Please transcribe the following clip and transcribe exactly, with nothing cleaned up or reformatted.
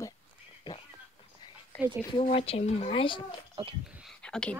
But no. Because if you're watching my, okay, okay.